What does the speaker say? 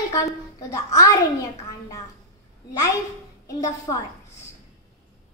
Welcome to the Aranya Kanda, Life in the Forest.